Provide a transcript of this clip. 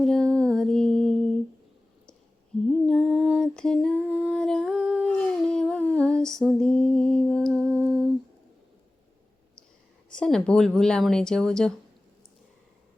મુરારી, હે નાથ નારાયણ વાસુદેવા. છે ને ભૂલ ભૂલામણી જેવું જો.